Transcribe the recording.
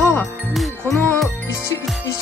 この一